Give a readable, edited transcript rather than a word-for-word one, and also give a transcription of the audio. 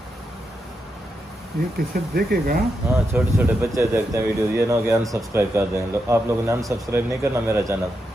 ये कि सिर्फ देखेगा? हाँ, छोटे छोटे बच्चे देखते हैं वीडियो, ये ना हो कि अनसब्सक्राइब कर दें। आप लोगों ने अनसब्सक्राइब नहीं करना मेरा चैनल।